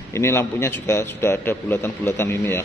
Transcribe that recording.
Ini lampunya juga sudah ada bulatan-bulatan ini ya.